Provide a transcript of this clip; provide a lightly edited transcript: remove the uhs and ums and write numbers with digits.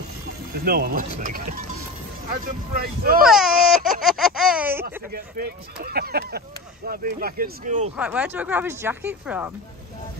There's no one left, mate. Adam Braden. Hey! Last to get picked. Like being back at school. Right, where do I grab his jacket from?